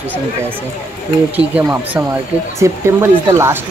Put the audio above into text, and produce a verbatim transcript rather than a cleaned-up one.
कैसे। तो ये ठीक है Mapsa market. September is the last.